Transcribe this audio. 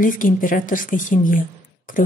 Близкий императорской семье.